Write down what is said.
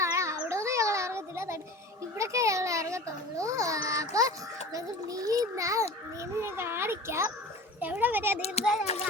അവിടെ ഒന്നും ഞങ്ങൾ ഇറങ്ങത്തില്ല, ഇവിടൊക്കെ ഞങ്ങൾ ഇറങ്ങത്തുള്ളൂ. അപ്പോൾ ഞങ്ങൾ നീന്താ ഞാൻ കാണിക്കാം എവിടെ വരെ നീന്താ ഞാൻ.